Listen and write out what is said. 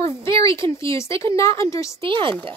Were very confused. They could not understand.